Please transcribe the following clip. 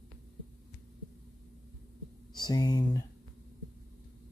Scene.